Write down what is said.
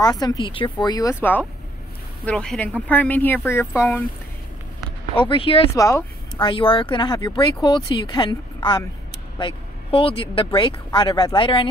Awesome feature for you as well. Little hidden compartment here for your phone. Over here as well, you are going to have your brake hold, so you can like hold the brake at a red light or anything.